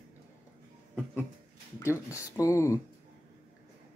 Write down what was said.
Give it the spoon.